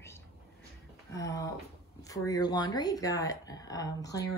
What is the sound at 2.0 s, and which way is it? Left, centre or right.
Speech, centre.